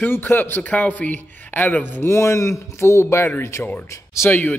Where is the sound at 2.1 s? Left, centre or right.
Left.